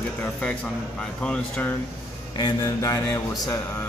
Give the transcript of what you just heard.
Get their effects on my opponent's turn, and then Dionaea will set a